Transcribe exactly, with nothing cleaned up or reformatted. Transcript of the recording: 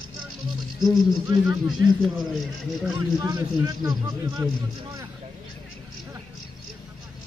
Z dużym, z dużym wysiłkiem, ale najbardziej ucieszę się uśmiechem. Jest dobrze.